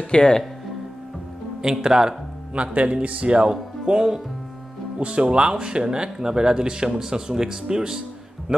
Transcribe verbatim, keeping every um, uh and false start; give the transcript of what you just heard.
Quer entrar na tela inicial com o seu launcher, né, que na verdade eles chamam de Samsung Experience. Não.